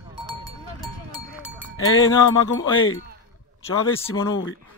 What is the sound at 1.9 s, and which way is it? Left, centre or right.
Music, left.